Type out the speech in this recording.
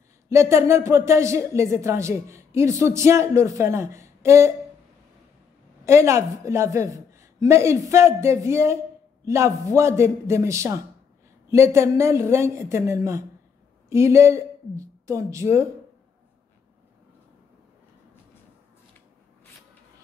L'Éternel protège les étrangers. Il soutient l'orphelin et la veuve. Mais il fait dévier la voie des méchants. L'Éternel règne éternellement. Il est ton Dieu.